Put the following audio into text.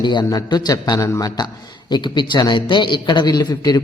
అన్నట్టు చెప్పానన్నమాట. ఎక్కిపించానైతే ఇక్కడ వీళ్ళు 50.